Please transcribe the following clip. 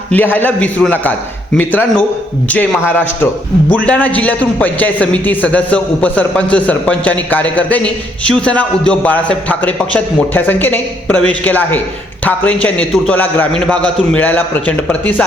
लिहायला विसरू नका. मित्रांनो, जय महाराष्ट्र. बुलढाणा जिल्ह्यातून पंचायत समिती सदस्य, उपसरपंच, सरपंच आणि कार्यकर्त्यांनी शिवसेना उद्धव बाळासाहेब ठाकरे पक्षात मोठ्या संख्येने प्रवेश केला आहे. ठाकरेंच्या नेतृत्वाला ग्रामीण भागातून मिळाला प्रचंड प्रतिसाद.